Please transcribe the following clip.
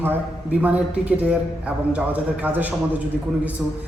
হয়, বিমানের টিকিটের এবং জাওয়াজাতের কাজের সম্বন্ধে যদি কোনো কিছু।